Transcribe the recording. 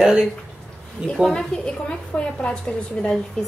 E como é que foi a prática de atividade física?